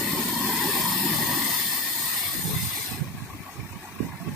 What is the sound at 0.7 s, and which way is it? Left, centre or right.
Vehicle, centre.